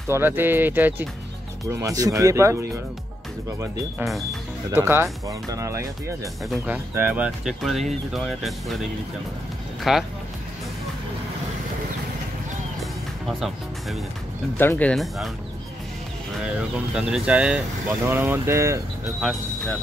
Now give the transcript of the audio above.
তলাতে এটা হচ্ছে পুরো মাটির tissue paper। তৈরি করা, টিস্যু পেপার দিয়ে। হ্যাঁ, তো খা। গরমটা না লাগে, ঠিক আছে? একদম খা। তাই আবার চেক করে দেখিয়ে দিচ্ছি তোমাকে, টেস্ট করে দেখিয়ে দিচ্ছি আমরা। খা। Awesome, heavy. দারুণ খেতে না? দারুণ। মানে এরকম তন্দুরি চায়ে বর্ধমানের মধ্যে ফার্স্ট।